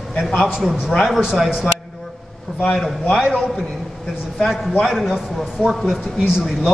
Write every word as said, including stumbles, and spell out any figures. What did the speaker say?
and optional driver's side sliding door provide a wide opening that is in fact wide enough for a forklift to easily load.